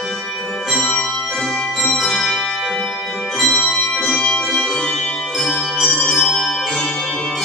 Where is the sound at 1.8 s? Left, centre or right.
Centre.